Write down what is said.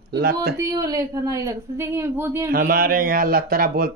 बोदियो लेखा नहीं लगता, देखिए बोदियो। हमारे यहाँ लतरा बोलते।